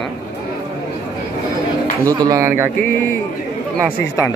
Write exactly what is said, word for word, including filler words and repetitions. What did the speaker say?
Untuk tulangan kaki masih standar.